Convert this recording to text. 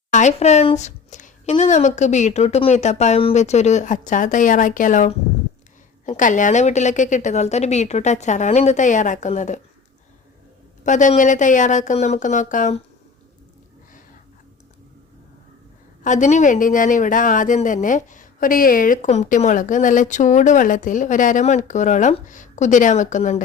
Hi friends, ഇന്ന് നമുക്ക് ബീട്രൂട്ടും ഈത്തപ്പഴവും വെച്ചൊരു അച്ചാർ തയ്യാറാക്കിയാലോ. കല്യാണ വീട്ടിലൊക്കെ കിട്ടുന്ന പോലത്തെ ഒരു ബീട്രൂട്ട് അച്ചാറാണ് ഇന്ന് തയ്യാറാക്കുന്നത്. അപ്പോൾ അതെങ്ങനെ തയ്യാറാക്കുന്ന നമുക്ക് നോക്കാം. അതിനുവേണ്ടി ഞാനിവിടെ ആദ്യം തന്നെ ഒരു 7 കുംട്ടി മുളക് നല്ല ചൂട് വെള്ളത്തിൽ ഒരു അരമണിക്കൂറോളം കുതിരാൻ വെക്കുന്നുണ്ട്.